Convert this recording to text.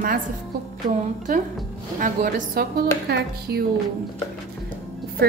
A massa ficou pronta. Agora é só colocar aqui o